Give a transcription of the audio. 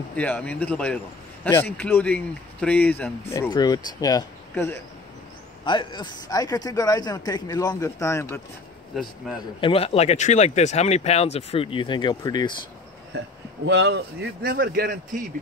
Yeah, I mean little by little. That's including trees and fruit. And fruit, yeah. Because if I categorize them, it take me longer time, but doesn't matter. And like a tree like this, how many pounds of fruit do you think it'll produce? Well, you'd never guarantee.